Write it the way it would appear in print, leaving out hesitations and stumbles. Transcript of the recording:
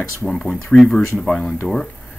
Next 1.3 version of Islandora.